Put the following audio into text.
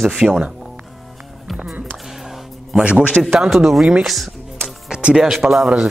De Fiona. Mas gostei tanto do remix que tirei as palavras de